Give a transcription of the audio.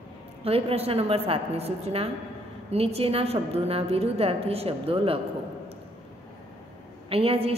હવે પ્રશ્ન નંબર 7ની સૂચના, નીચેના શબ્દોના વિરુદ્ધાર્થી શબ્દો લખો. અહીંયા જે